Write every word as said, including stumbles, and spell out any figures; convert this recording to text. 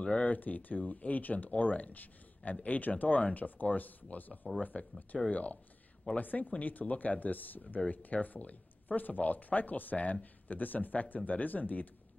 Similarity to Agent Orange. And Agent Orange, of course, was a horrific material. Well, I think we need to look at this very carefully. First of all, triclosan, the disinfectant that is indeed